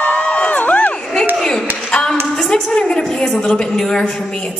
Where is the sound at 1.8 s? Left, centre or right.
Left.